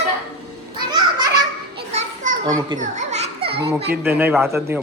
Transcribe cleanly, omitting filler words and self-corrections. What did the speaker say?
હું મૂકી દે, હું મૂકી જ દે. નહીં, વાત જ નહીં.